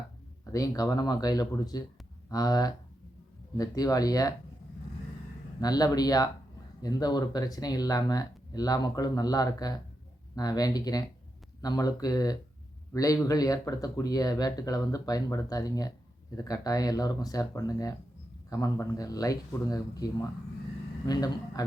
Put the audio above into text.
அதையும் கவனமாக கையில் பிடிச்சி, ஆக இந்த தீபாவளியை நல்லபடியாக எந்த ஒரு பிரச்சனையும் இல்லாமல் எல்லா மக்களும் நல்லா இருக்க நான் வேண்டிக்கிறேன். நம்மளுக்கு விளைவுகள் ஏற்படுத்தக்கூடிய வேட்டுக்களை வந்து பயன்படுத்தாதீங்க. இது கட்டாயம் எல்லோருக்கும் ஷேர் பண்ணுங்கள், கமெண்ட் பண்ணுங்கள், லைக் கொடுங்க முக்கியமாக. மீண்டும்.